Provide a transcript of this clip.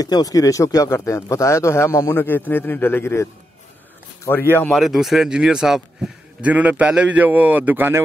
देखते हैं उसकी रेशो क्या करते हैं। बताया तो है मामू ने कि इतनी इतनी डलेगी रेत। और ये हमारे दूसरे इंजीनियर साहब जिन्होंने पहले भी जो वो दुकानें।